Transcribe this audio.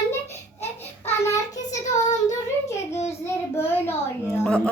Ben herkesi dondurunca gözleri böyle oluyor.